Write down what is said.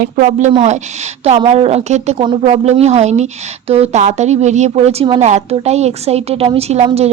Problem হয়, তো আমার ক্ষেত্রে কোনো প্রবলেমই হয়নি। তো তাড়াতাড়ি বেরিয়ে পড়েছি, মানে এতটাই এক্সাইটেড আমি ছিলাম যে।